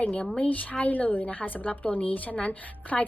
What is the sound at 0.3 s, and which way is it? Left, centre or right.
A woman's voice, left.